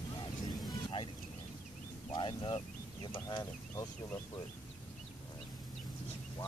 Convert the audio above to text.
Tight again. Widen up, get behind it, close to your left foot. All right.